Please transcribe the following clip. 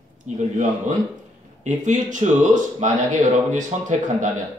이걸 요약문. If you choose, 만약에 여러분이 선택한다면.